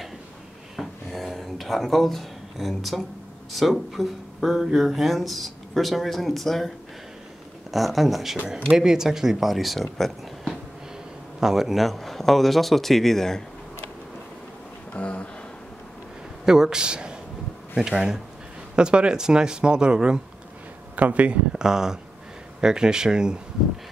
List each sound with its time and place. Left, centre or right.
0.7 s a sound: centre
3.5 s a man's voice: centre
7.7 s a man's voice: centre
11.3 s a man's voice: centre
14.9 s a sound: left
16.4 s speech: centre; by 21.4 s right
21.5 s speech: centre